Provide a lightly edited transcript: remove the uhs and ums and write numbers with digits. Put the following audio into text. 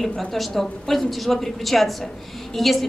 Про то, что пользователям тяжело переключаться. И если